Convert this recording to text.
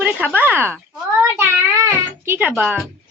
করে খাবা? কি খাবা?